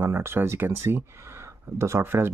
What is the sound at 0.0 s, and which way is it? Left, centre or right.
Speech, right.